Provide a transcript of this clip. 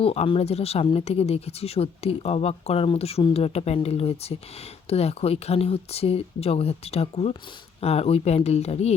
আমরা যারা সামনে থেকে দেখেছি সত্যি অবাক করার মতো সুন্দর একটা প্যান্ডেল হয়েছে। তো দেখো এখানে হচ্ছে জগদ্ধাত্রী ঠাকুর আর ওই প্যান্ডেলটারই।